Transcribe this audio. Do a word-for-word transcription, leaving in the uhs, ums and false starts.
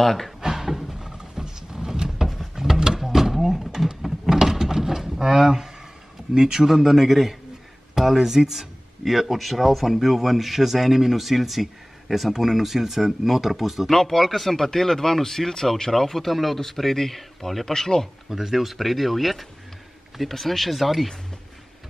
Bug. A, ni čuden, da ne gre. Tale zic je odšraufan bil ven še z enimi nosilci. Jaz sem pune nosilce noter pustil. No, pol, ko sem pa tele dva nosilca odšraufal tamle od ospredij, pol je pa šlo. Tako da zdaj v spredje je ujet, zdaj pa samo še zadaj.